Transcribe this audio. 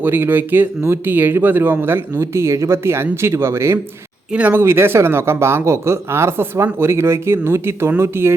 ഒരു കിലോയ്ക്ക് 170 രൂപ മുതൽ 175 രൂപ വരെയും. ഇനി നമുക്ക് വിദേശ വില നോക്കാം. ബാങ്കോക്ക് RSS 1 ഒരു കിലോയ്ക്ക് 197.